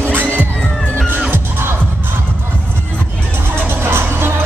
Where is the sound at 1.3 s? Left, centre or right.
Right.